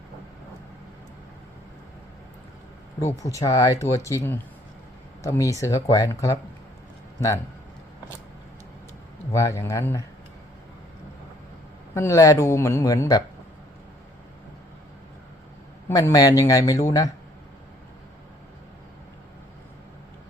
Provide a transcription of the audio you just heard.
ลูกผู้ชายตัวจริง ต้องมีเสือแขวนครับ นั่น ว่าอย่างนั้นนะ มันแลดูเหมือนแบบ แมนแมนยังไงไม่รู้นะ